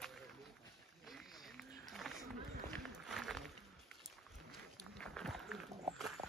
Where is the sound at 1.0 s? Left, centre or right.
Centre.